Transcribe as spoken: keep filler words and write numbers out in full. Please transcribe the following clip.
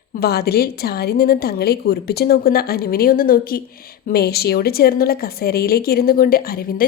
വാതിലിൽ ചാരി നിന്ന് തങ്ങളെ കൂർപ്പിച്ചു നോക്കുന്ന അനുവിനെ ഒന്ന് നോക്കി. മേശയോട് ചേർന്നുള്ള കസേരയിലേക്ക് ഇരുന്നു കൊണ്ട് അരവിന്ദൻ.